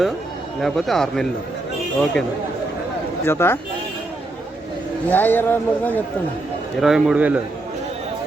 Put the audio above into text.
లేకపోతే 6 నెలలు. ఓకేనా. జత? 23 చెప్తున్నా. 23,000.